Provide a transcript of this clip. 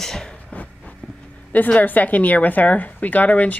This is our second year with her. We got her when she